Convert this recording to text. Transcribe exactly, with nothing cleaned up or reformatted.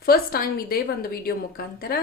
First time ಇದೇ ಒಂದು video ಮುಖಾಂತರ.